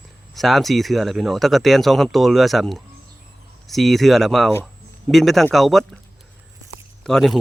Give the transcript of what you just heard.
สามสี่เทื่อแล้วพี่น้อง ตั๊กแตนสองสามโตเหลือส่ำนี่ สี่เทื่อแล้วมาเอา บินไปทางเก่าเบิด ตอนนี้